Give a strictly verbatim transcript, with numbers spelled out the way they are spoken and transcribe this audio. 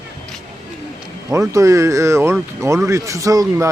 오늘 또 예, 오늘 오늘이 추석 날.